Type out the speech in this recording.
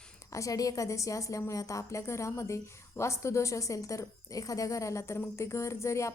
आषाढी एकादशी असल्यामुळे आता आपल्या घरामध्ये वास्तुदोष असेल तर एखाद्या घराला, तर मग ते घर जरी.